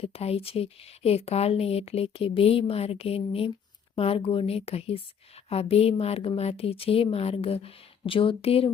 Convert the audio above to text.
થાય છે એ કાળને એટલે કે બેય માર્ગોને કહીશ. આ બે માર્ગમાંથી જે માર્ગ જ્યોતિર્.